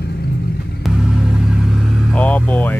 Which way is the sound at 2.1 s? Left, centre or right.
Centre.